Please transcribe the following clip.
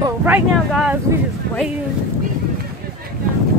But right now, guys, we just waiting.